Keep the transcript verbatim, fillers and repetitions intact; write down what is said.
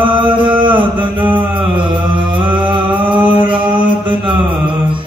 ఆరాధన ఆరాధన.